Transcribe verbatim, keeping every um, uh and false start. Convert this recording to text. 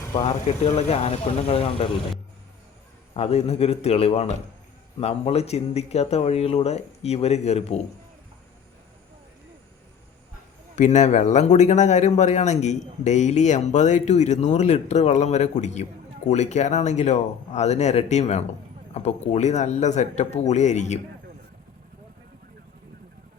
പാറക്കെട്ടുകളിലൊക്കെ ആനപ്പിണ്ടം കളി കണ്ടിട്ടില്ലേ? അത് ഇന്നൊക്കെ ഒരു തെളിവാണ്. നമ്മൾ ചിന്തിക്കാത്ത വഴികളിലൂടെ ഇവർ കയറിപ്പോവും. പിന്നെ വെള്ളം കുടിക്കണ കാര്യം പറയുകയാണെങ്കിൽ ഡെയിലി എൺപത് ടു ഇരുന്നൂറ് ലിറ്റർ വെള്ളം വരെ കുടിക്കും. കുളിക്കാനാണെങ്കിലോ അതിന് ഇരട്ടിയും വേണം. അപ്പോൾ കുളി നല്ല സെറ്റപ്പ് കുളിയായിരിക്കും.